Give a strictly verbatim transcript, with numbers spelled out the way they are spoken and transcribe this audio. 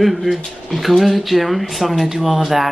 Go to the gym. So I'm gonna do all of that.